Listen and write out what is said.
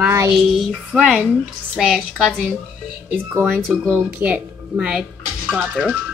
My friend slash cousin is going to go get my brother.